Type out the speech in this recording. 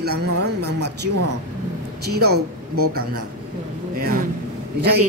人吼，咱人目睭吼，肌肉无仝啦，对啊，而且。